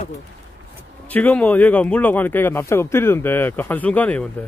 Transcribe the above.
지금은 얘가 물라고 하니까 얘가 납작 엎드리던데 그 한순간이에요, 근데.